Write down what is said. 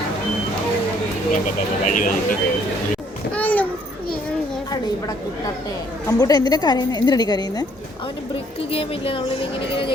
വഴി വഴിക്ക്. ഇവിടെ കിട്ടട്ടെ. അമ്പൂട്ട എന്തിനാ കരയുന്നത്? എന്തിനടി കരയുന്നത്? അവന് ബ്രിക്ക് ഗെയിം ഇല്ലേ, നമ്മളിങ്ങനെ ഇങ്ങനെ.